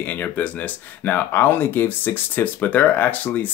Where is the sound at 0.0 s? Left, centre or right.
Left.